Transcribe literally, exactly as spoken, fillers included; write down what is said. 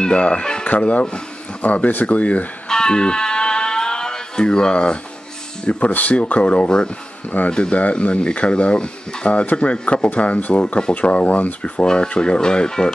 And uh, cut it out. Uh, basically, you you uh, you put a seal coat over it. Uh, did that, and then you cut it out. Uh, it took me a couple times, a little couple trial runs before I actually got it right, but.